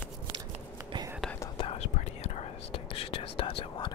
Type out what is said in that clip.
And I thought that was pretty interesting. She just doesn't want